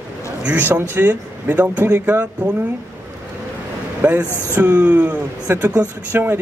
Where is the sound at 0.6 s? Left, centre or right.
Right.